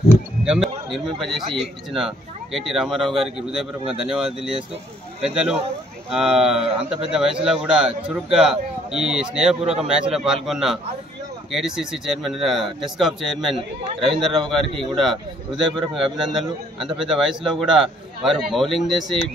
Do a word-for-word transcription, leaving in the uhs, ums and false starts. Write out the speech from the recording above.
గమ్య నిర్మింపజేసి ఇచ్చిన కేటీ రామారావు గారికి హృదయపూర్వకంగా ధన్యవాదాలు తెలియజేస్తూ, పెద్దలు అంత పెద్ద వయసులో కూడా చురుగ్గా ఈ స్నేహపూర్వక మ్యాచ్లో పాల్గొన్న KDCC chairman, TESCAB chairman Ravinder Rao గారికి కూడా హృదయపూర్వకంగా అభినందనలు. అంత పెద్ద వయసులో కూడా వారు బౌలింగ్ చేసి.